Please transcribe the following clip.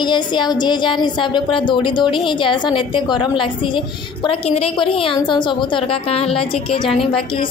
ଯାଏସି। ଆଉ ଯେ ଯାର୍ ହିସାବରେ ପୁରା ଦୌଡ଼ି ଦୌଡ଼ି ହିଁ ଯାଏସନ୍। ଏତେ ଗରମ ଲାଗ୍ସି ଯେ ପୁରା କିନ୍ଦ୍ରେଇ କରି ହିଁ ଆନସନ୍ ସବୁ ଥରକା। କାଁ ହେଲା ଯେ କେ ଜାନେ। ବାକି।